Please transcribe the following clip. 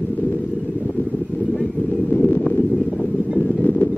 (no speech)